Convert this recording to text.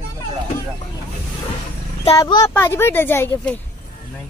तब आप आज बैठ जाएंगे फिर। नहीं।